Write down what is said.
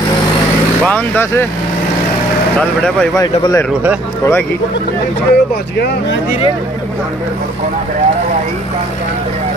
52-10 चल बढ़िया भाई, भाई डबल हीरो है थोड़ा की। बच गया।